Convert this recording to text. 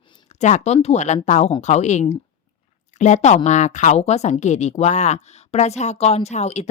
จากต้นถั่วลันเตาของเขาเอง และต่อมาเขาก็สังเกตอีกว่า ประชากรชาวอิต